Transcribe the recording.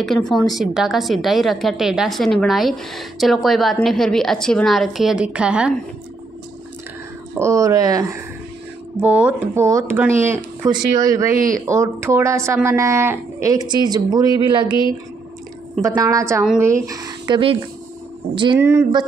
लेकिन फ़ोन सीधा का सीधा ही रखा, टेढ़ा से नहीं बनाई। चलो कोई बात नहीं, फिर भी अच्छी बना रखी है, दिखा है। और बहुत बहुत घणी खुशी हुई भाई। और थोड़ा सा मन्ने एक चीज़ बुरी भी लगी, बताना चाहूँगी कि भई जिन